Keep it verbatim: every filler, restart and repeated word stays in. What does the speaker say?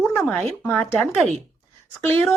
പൂർണ്ണമായും മാറ്റാൻ കഴിയും. സ്ക്ലീറോ.